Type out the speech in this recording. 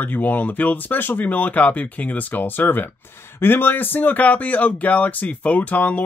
You want on the field, especially if you mill a copy of King of the Skull Servant. We then play a single copy of Galaxy Photonlord.